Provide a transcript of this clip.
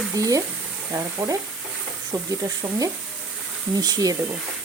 দিয়ে তারপরে সবজিটার সঙ্গে মিশিয়ে দেব।